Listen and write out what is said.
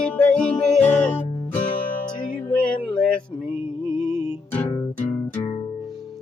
Baby, till you went and left me.